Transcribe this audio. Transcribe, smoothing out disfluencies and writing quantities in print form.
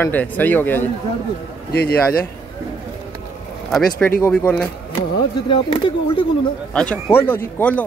घंटे सही हो गया जी। जी जी आ जाए। अब इस पेटी को भी खोल लें। हाँ, जितने आप उल्टे खोलो ना। अच्छा खोल दो जी, खोल दो।